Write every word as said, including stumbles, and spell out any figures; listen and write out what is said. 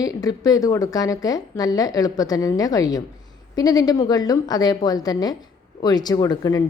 Drip ചെയ്ത് കൊടുക്കാനൊക്കെ നല്ല എളുപ്പത്തിൽ തന്നെ കഴിയും. പിന്നെ ഇതിന്റെ മുകളിലും അതേപോലെ തന്നെ ഒഴിച്ച് കൊടുക്കുന്നുണ്ട്.